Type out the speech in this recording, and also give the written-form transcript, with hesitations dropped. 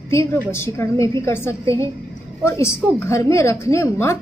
तीव्र वशीकरण में भी कर सकते हैं। और इसको घर में रखने मात्र।